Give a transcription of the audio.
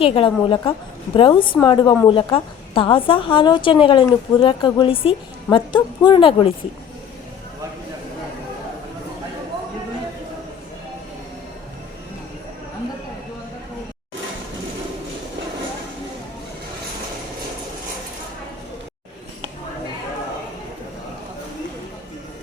ಮೂಲಕ ಬ್ರೌಸ್ ಮಾಡುವ ಮೂಲಕ ತಾಜಾ ಆಲೋಚನೆಗಳನ್ನು ಪೂರಕಗೊಳಿಸಿ ಮತ್ತು ಪೂರ್ಣಗೊಳಿಸಿ.